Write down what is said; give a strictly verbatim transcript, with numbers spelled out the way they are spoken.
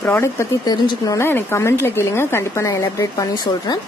Product பற்றி தெரிஞ்சுக்கணுன்னா எனக்கு கமெண்ட்ல கேளுங்க, கண்டிப்பாக நான் எலாபரேட் பண்ணி சொல்கிறேன்.